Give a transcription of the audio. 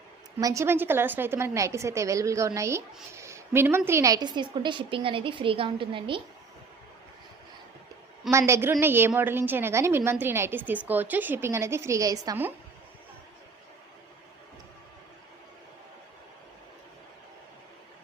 మంచి మంచి కలర్స్లో అయితే మనకి నైటీస్ అయితే అవైలబుల్గా ఉన్నాయి. మినిమం 3 నైటీస్ తీసుకుంటే షిప్పింగ్ అనేది ఫ్రీగా ఉంటుందండి. మన దగ్గర ఉన్న ఏ మోడల్ నుంచి అయినా కానీ మినిమం 3 నైటీస్ తీసుకోవచ్చు. షిప్పింగ్ అనేది ఫ్రీగా ఇస్తాము.